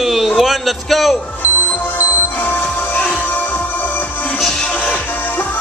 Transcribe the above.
1, let's go.